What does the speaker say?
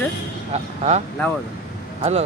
હા. લાવો તો. હાલો.